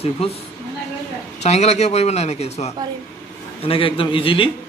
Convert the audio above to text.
ত্ৰিভুজ triangle আঁকিব পাৰিব নাই এনেকৈ? চোৱা, এনেকৈ একদম ইজিলি।